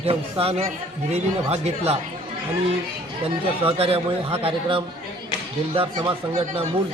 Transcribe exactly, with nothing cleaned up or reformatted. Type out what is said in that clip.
मोठ्या उत्साहानं, हिरिरीनं भाग घेतला आणि त्यांच्या सहकार्यामुळे हा कार्यक्रम बेलदार समाज संघटना मूल.